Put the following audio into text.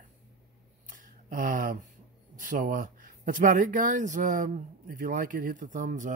So that's about it, guys. If you like it, hit the thumbs up.